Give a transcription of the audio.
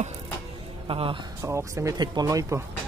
Ok sitame thekpon longpo.